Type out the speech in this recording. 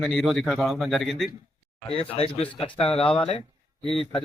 నేను ఈ రోజు ఇక్కడ రావడం జరిగింది. రైట్ బిల్స్ ఖచ్చితంగా కావాలి. ఈ.